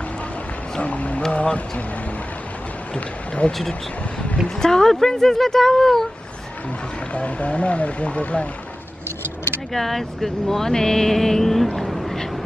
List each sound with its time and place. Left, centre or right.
0.8 s speech: left
3.4 s speech: left
4.6 s speech: centre
7.2 s speech: left
9.8 s speech: centre
11.9 s a sound: centre